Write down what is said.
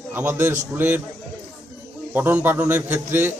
আমাদের স্কুলের পঠন পাঠনের ক্ষেত্রে।